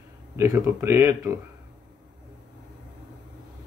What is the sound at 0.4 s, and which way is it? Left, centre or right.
Speech, centre.